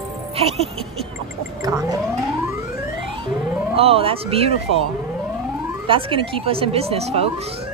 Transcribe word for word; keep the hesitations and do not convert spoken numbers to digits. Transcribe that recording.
Hey, oh God. Oh, that's beautiful. That's gonna keep us in business, folks.